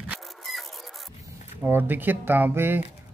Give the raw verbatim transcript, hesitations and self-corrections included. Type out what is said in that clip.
और देखिए तांबे।